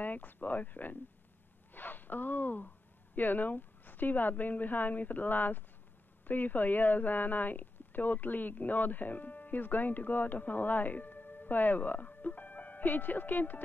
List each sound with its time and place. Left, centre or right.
0.0 s speech: left